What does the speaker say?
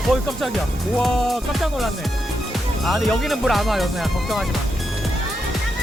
어이, 깜짝이야. 우와, 깜짝 놀랐네. 아, 근데 여기는 물 안 와, 연우야. 걱정하지 마.